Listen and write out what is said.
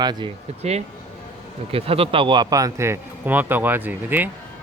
하지, 그치? 이렇게 사줬다고 아빠한테 고맙다고 하지, 그지?